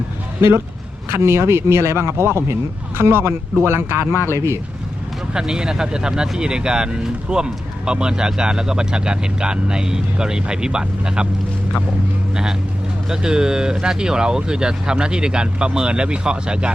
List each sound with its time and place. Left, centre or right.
1.1 s speech: right
3.6 s speech: right
4.1 s speech: right
5.3 s speech: centre
12.3 s speech: centre